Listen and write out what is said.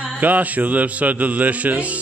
Gosh, your lips are delicious.